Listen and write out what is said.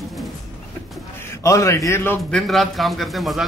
All right, ये लोग दिन रात काम करते हैं, मजा।